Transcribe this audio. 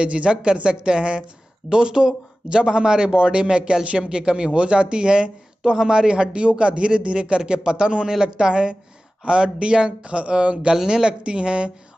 बेझिझक कर सकते हैं। दोस्तों, जब हमारे बॉडी में कैल्शियम की कमी हो जाती है तो हमारी हड्डियों का धीरे धीरे करके पतन होने लगता है, हड्डियां गलने लगती हैं।